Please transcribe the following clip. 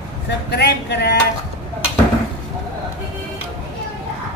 Subscribe करा.